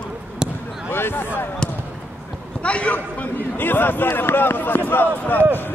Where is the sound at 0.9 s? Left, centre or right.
Left.